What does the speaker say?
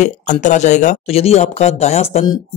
अंतर आ जाएगा। तो यदि आपका दायां स्तन